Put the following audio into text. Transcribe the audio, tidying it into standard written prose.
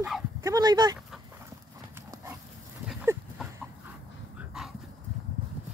Come on, Levi.